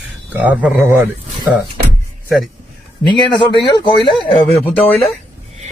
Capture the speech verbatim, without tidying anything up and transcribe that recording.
கார்பர் பாடு. ஆ, சரி, நீங்க என்ன சொல்றீங்க? கோயில, அஹ், புத்த கோயில?